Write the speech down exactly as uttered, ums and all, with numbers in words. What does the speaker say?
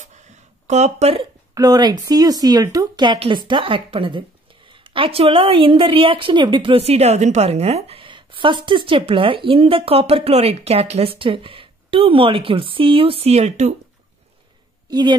Copper chloride C U C L two கேட்டலிஸ்டா act பண்ணுது. ஆக்சுவலா இந்த ரியாக்ஷன் எப்படி ப்ரொசீட் ஆகுதுன்னு பாருங்க. ஃபர்ஸ்ட் ஸ்டெப்ல இந்த copper chloride catalyst two molecule C U C L two இது.